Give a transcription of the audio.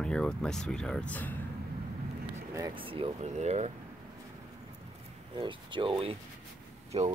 Here with my sweethearts. There's Maxie over there. There's Joey.